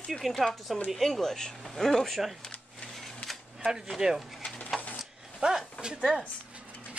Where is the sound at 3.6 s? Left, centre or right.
Centre.